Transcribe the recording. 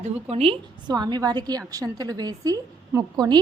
చదువుకొని స్వామివారికి అక్షంతలు వేసి మొక్కుకొని.